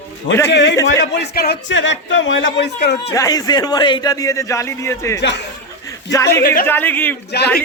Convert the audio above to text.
হচ্ছে, এই ময়লা পরিষ্কার হচ্ছে, দেখ তো ময়লা পরিষ্কার হচ্ছে। গাইস, এরপরে এইটা দিয়েছে, জালি দিয়েছে, জালি গিফট, জালি গিফট, জালি।